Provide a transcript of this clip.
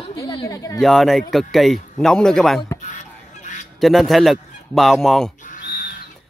Giờ này cực kỳ nóng nữa các bạn, cho nên thể lực bào mòn.